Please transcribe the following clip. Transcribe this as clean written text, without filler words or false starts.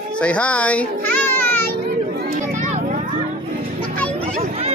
Say hi! Hi!